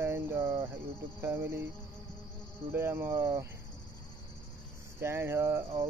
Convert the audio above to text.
And YouTube family. Today I'm stand here all.